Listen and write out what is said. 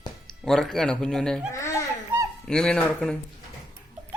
ഉറക്കുകയാണോ കുഞ്ഞുനെ? എങ്ങനെയാണ് ഉറക്കണത്?